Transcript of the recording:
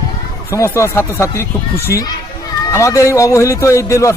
সমস্ত ছাত্রছাত্রী খুব খুশি। আমাদের এই অবহেলিত এই দেলুয়া।